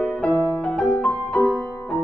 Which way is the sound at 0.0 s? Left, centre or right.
Centre.